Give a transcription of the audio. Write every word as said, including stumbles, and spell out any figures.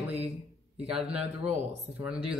You gotta know the rules if you wanna do